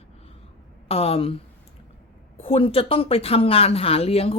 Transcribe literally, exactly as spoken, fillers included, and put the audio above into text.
เอ่อ คุณจะต้องไปทำงานหาเลี้ยงเขา